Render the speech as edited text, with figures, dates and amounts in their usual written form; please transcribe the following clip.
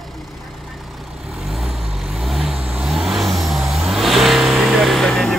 Hii ndio reason yenye.